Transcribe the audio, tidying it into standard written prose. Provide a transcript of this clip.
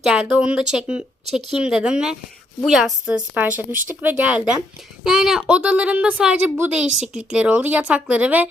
Geldi. Onu da çekeyim dedim ve bu yastığı sipariş etmiştik ve geldi. Yani odalarında sadece bu değişiklikleri oldu. Yatakları ve